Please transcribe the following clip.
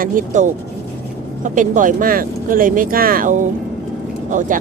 Heat stroke เขาเป็นบ่อยมากก็เลยไม่กล้าเอา ออกจาก